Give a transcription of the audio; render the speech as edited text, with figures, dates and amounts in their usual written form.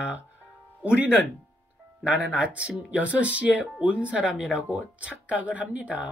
우리는 나는 아침 6시에 온 사람이라고 착각을 합니다.